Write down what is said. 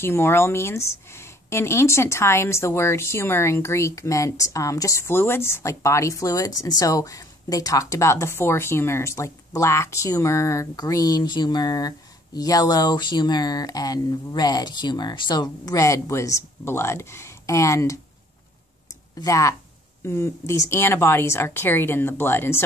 Humoral means. In ancient times, the word humor in Greek meant just fluids, like body fluids. And so they talked about the four humors, like black humor, green humor, yellow humor, and red humor. So red was blood. And that these antibodies are carried in the blood. And so